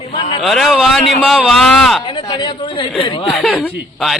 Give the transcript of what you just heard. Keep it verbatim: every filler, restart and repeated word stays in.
અરે વાહ નીમા વાહ. એને ચણિયા ચોળી નહીં પહેરી.